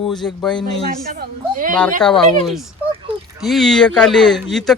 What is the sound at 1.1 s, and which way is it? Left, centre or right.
Speech, right.